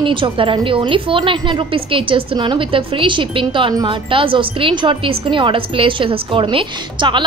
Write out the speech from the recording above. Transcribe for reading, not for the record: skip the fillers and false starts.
Choker అండి. Only 499 రూపీస్కి ఇచ్చేస్తున్నాను విత్ ఫ్రీ షిప్పింగ్తో అనమాట. So screen shot తీసుకుని ఆర్డర్స్ ప్లేస్ చేసేసుకోవడమే. చాలా.